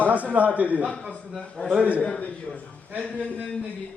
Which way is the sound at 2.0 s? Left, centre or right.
Left.